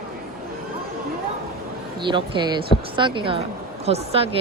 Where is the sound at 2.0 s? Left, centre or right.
Centre.